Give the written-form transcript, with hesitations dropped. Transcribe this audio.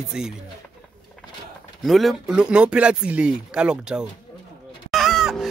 Tsebe no le no phela tseleng ka lockdown.